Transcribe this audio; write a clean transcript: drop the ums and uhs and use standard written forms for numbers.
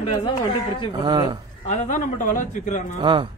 தான் வண்டி பிடிச்சி அதை தான் நம்மள்ட்ட வள வச்சு விற்கிறாங்க.